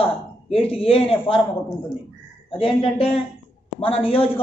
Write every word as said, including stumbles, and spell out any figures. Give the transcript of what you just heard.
Eight ఏ అనే form ఒకటి ఉంటుంది. అదేంటంటే మన నియోజక.